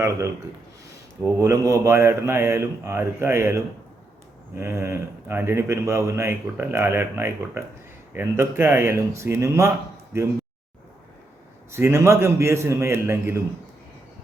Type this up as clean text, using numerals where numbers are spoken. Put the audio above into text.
ആളുകൾക്ക്, ഗോകുലം ഗോപാലേട്ടനായാലും ആർക്കായാലും, ആന്റണി പെരുമ്പാവൂരിനായിക്കോട്ടെ, ലാലേട്ടനായിക്കോട്ടെ, എന്തൊക്കെ ആയാലും സിനിമ ഗംഭീര സിനിമയല്ലെങ്കിലും.